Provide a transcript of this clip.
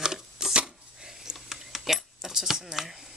it. So, yeah, that's what's in there.